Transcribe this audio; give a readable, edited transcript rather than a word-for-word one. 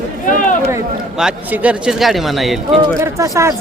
भरपूर आहेत. आजची घरचीच गाडी म्हणा येईल की. हो, घरचा साज.